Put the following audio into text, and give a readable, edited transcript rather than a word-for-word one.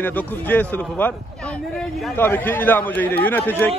Yine 9C sınıfı var. Tabii ki İlham Hoca yine yönetecek.